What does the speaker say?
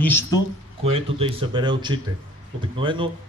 Нищо, което да й събере очите. Обикновено.